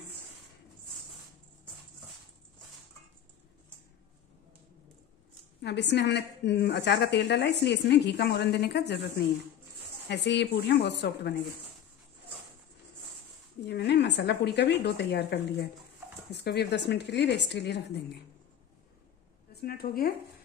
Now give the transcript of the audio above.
अब इसमें हमने अचार का तेल डाला है, इसलिए इसमें घी का मोरन देने का जरूरत नहीं है। ऐसे ही ये पूरियाँ बहुत सॉफ्ट बनेगी। ये मैंने मसाला पूरी का भी डो तैयार कर लिया है। इसको भी अब 10 मिनट के लिए रेस्ट के लिए रख देंगे। 10 मिनट हो गया।